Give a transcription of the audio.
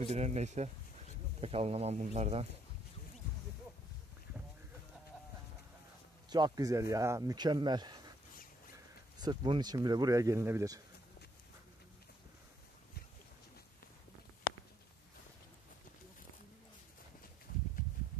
Neyse pek anlamam bunlardan. Çok güzel ya, mükemmel. Sırf bunun için bile buraya gelinebilir.